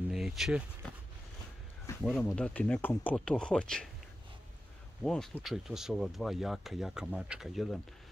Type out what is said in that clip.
Neće. Moramo dati nekom ko to hoće. U ovom slučaju to su ova dva jaka, jaka mačka. Jedan